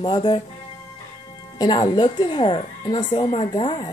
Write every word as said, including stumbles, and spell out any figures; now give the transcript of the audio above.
Mother. And I looked at her and I said, oh my God.